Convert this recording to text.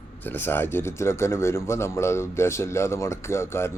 ചില സാഹചര്യത്തിലൊക്കെ തന്നെ വരുമ്പോൾ നമ്മളത് ഉദ്ദേശമില്ലാതെ മടക്കുക. കാരണം.